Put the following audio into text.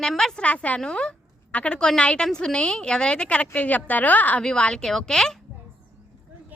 Numbers రాశాను, అక్కడ కొన్ని ఐటమ్స్ ఉన్నాయి. ఎవరైతే కరెక్ట్గా చెప్తారో అవి వాళ్ళకే. ఓకే.